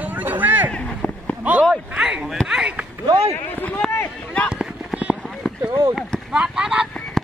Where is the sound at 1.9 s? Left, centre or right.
Centre.